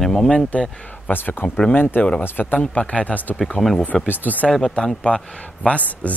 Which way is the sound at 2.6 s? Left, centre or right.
Left.